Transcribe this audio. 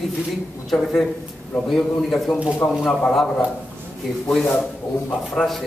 Difícil, muchas veces los medios de comunicación buscan una palabra que pueda, o una frase.